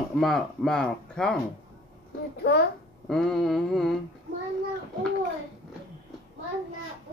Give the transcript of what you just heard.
My account. Mm-hmm. Mana.